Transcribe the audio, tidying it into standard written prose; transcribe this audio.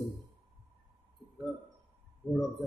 Tripura Board of.